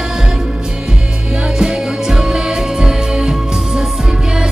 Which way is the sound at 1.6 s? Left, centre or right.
Centre.